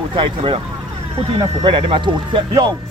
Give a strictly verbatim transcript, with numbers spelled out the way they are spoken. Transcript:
Tight, brother. Put in a foot. Brother, them are two. Yo!